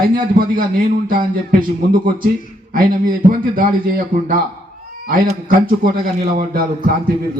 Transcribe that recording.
సైన్యాధిపతిగా నేనుంటా అని చెప్పేసి ముందుకొచ్చి ఆయన మీద ఎటువంటి దాడి చేయకుండా ఆయనకు కంచుకోటగా నిలబడ్డారు క్రాంతివీర్.